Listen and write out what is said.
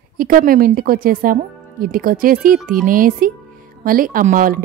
ఇక మేము ఇంటికి వచ్చేసాము. ఇంటికి వచ్చేసి తినేసి మళ్ళీ అమ్మ వాళ్ళ.